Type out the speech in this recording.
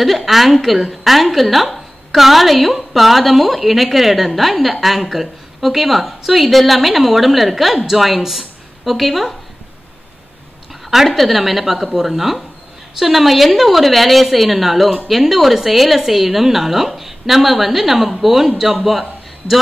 அது ஆங்கிள். ஆங்கிள்னா காலையும் பாதமும் இணைக்கிற இடம் தான் இந்த ஆங்கிள். ஓகேவா? ஸோ இது எல்லாமே நம்ம உடம்புல இருக்க ஜாயின்ட்ஸ். ஓகேவா? அடுத்தது நம்ம என்ன பார்க்க போறோம்னா, ஸோ நம்ம எந்த ஒரு வேலையை செய்யணும்னாலும் எந்த ஒரு செயலை செய்யணும்னாலும் நம்ம வந்து நம்ம போன்.